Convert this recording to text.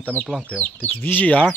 Tá meu plantel. Tem que vigiar.